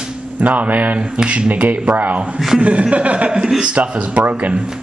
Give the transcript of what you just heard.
Nah, man, you should negate Broww. Stuff is broken.